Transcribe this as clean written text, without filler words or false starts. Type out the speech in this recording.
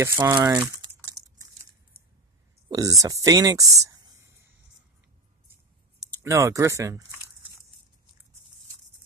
Find, what is this, a phoenix? No, a griffin.